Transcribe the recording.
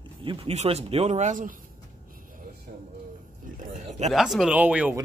You spray some deodorizer? I smell it all the way over.